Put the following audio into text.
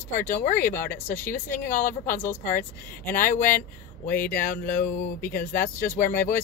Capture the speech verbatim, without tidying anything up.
Part, don't worry about it. So she was singing all of Rapunzel's parts, and I went way down low because that's just where my voice